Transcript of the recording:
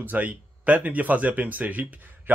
Aí pretendia fazer a PM Sergipe, já.